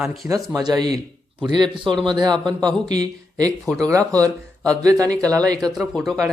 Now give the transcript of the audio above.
आणखीनच मजा येईल. पुढील एपिसोडमध्ये आपण पाहू की एक फोटोग्राफर अद्वैत आणि कलाला एकत्र फोटो काढायला.